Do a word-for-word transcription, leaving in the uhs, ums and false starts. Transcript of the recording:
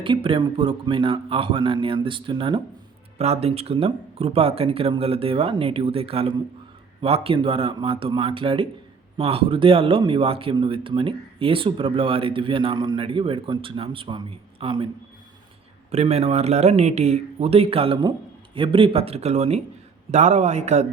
ప్రేమపూర్వకమైన ఆహ్వానాన్ని అందిస్తున్నాను. ప్రార్థించుకుందాం. కృపా కనికరం గల దేవ, నేటి ఉదయకాలము వాక్యం ద్వారా మాతో మాట్లాడి మా హృదయాల్లో మీ వాక్యంను విత్తమని యేసు ప్రభుల వారి దివ్యనామం అడిగి వేడుకొంచున్నాం స్వామి, ఆమెన్. ప్రియమైన వారలారా, నేటి ఉదయకాలము హెబ్రీ పత్రికలోని ధారావాహిక.